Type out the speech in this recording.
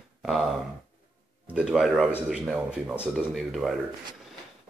The divider, obviously there's male and female, so it doesn't need a divider.